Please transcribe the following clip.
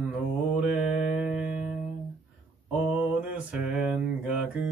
노래 어느샌가.